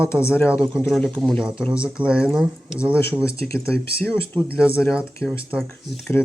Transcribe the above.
Плата заряду, контроль акумулятора заклеєна. Залишилось тільки Type-C ось тут для зарядки, ось так відкрито.